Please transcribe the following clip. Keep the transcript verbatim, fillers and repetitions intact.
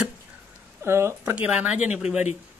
Uh, perkiraan aja nih pribadi.